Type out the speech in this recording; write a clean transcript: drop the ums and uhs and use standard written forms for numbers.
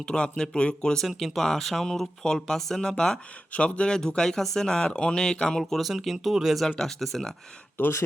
আপনি প্রয়োগ করেছেন কিন্তু আশা অনুরূপ ফল পাচ্ছেন না বা সব জায়গায় ধোকাই খাচ্ছেন আর অনেক আমল করেছেন কিন্তু রেজাল্ট আসতেছে না। তো।